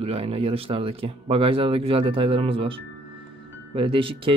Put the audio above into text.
Duruyor aynı yarışlardaki. Bagajlarda güzel detaylarımız var. Böyle değişik.